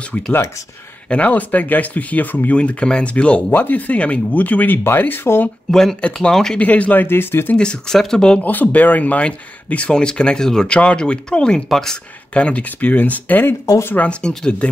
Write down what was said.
With lags. And I'll expect guys to hear from you in the comments below. What do you think? I mean, would you really buy this phone when at launch it behaves like this? Do you think this is acceptable? Also bear in mind, this phone is connected to the charger, which probably impacts kind of the experience, and it also runs into the